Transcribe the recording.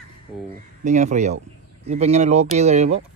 ഇതിങ്ങനെ ഫ്രീ ആവും. ഇതിപ്പോൾ ഇങ്ങനെ ലോക്ക് ചെയ്ത് കഴിയുമ്പോൾ.